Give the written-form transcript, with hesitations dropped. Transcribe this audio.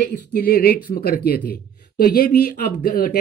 इसके लिए रेट्स मुकर्रर किए थे। तो ये भी अब।